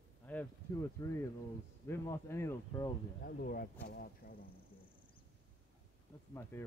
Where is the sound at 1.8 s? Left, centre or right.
Centre.